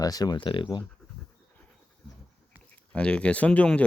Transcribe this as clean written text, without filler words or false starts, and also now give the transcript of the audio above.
말씀을 드리고, 아주 이렇게 순종적.